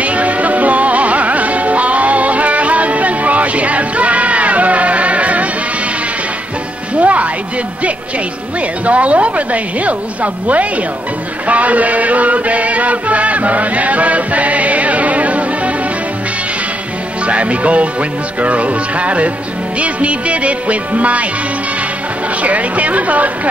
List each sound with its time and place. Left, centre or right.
0.0 s music: right
7.0 s music: right
8.5 s a woman's voice: right
11.4 s chant: right
17.3 s a woman's voice: right
22.4 s a woman's voice: right